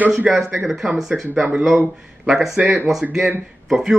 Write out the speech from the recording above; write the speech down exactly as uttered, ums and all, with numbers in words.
What you guys think in the comment section down below. Like I said, once again, for fuel.